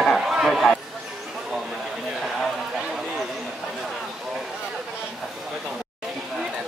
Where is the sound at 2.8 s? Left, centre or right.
Centre.